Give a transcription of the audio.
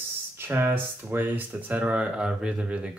Chest, waist, etc. are really, really